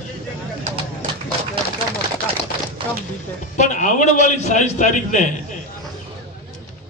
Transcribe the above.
पण आवण वाली 27 तारीख ने।